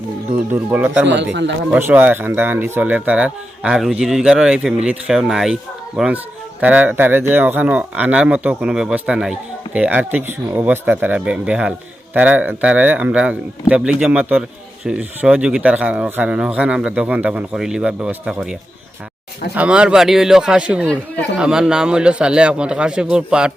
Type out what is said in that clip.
দুর্বলতার মধ্যে অসহায়, খান্দা খান্দি চলে তারা। আর রুজি রোজগারের এই ফ্যামিলিত কেউ নাই, বরং তারা যে ওখানে আনার মতো কোনো ব্যবস্থা নাই। তে আর্থিক অবস্থা তারা বেহাল। তারা আমরা তাবলিগ জামাতর সহযোগিতার কারণে ওখানে আমরা দফন দাফন করে লিবার ব্যবস্থা করিয়া। আমার বাড়ি হইল কাশীপুর, আমার নাম হইল সালে আহমদ, কাশীপুর পাট।